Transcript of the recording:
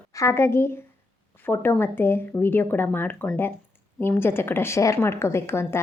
ಹಾಗಾಗಿ ಫೋಟೋ ಮತ್ತು ವಿಡಿಯೋ ಕೂಡ ಮಾಡಿಕೊಂಡೆ, ನಿಮ್ಮ ಜೊತೆ ಕೂಡ ಶೇರ್ ಮಾಡ್ಕೋಬೇಕು ಅಂತ.